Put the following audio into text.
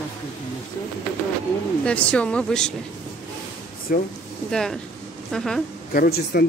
Да все, мы вышли. Все? Да. Ага. Короче,